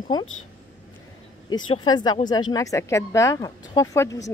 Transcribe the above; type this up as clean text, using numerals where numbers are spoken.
Et surface d'arrosage max à 4 bars, 3 fois 12